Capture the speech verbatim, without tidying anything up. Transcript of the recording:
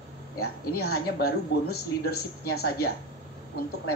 Ya, ini hanya baru bonus leadershipnya saja untuk level.